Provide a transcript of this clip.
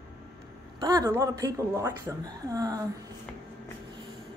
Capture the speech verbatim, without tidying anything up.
But a lot of people like them. Uh,